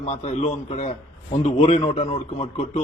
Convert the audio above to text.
ಮಾತ್ರ ಎಲ್ಲೋ ಒಂದ್ ಕಡೆ ಒಂದು ಓರೆ ನೋಟ ನೋಡ್ಕೊಂಡ್ ಕೊಟ್ಟು.